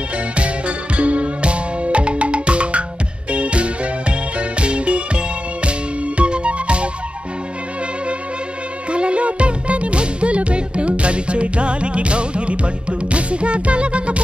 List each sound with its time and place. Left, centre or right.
0.4 s music: right
8.9 s music: right